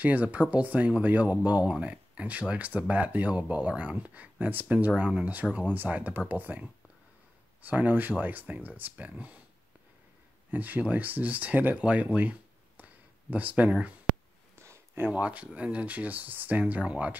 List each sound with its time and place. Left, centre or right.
0.0 s speech: right
7.6 s speech: right
10.5 s speech: right
14.5 s a sound: right
15.0 s speech: centre